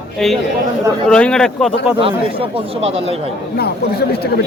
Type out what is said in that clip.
এই রোহিঙ্গাটা কত কত? 2500 বাজার নাই ভাই। না, 2520 টাকা।